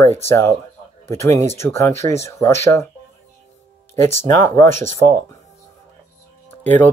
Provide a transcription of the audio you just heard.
Breaks out between these two countries, Russia, it's not Russia's fault. It'll